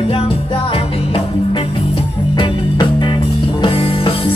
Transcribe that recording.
Damdamin.